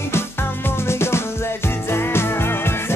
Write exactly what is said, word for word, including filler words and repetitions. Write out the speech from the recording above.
I'm only gonna let you down.